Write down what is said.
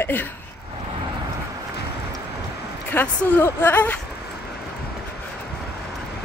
Castle up there.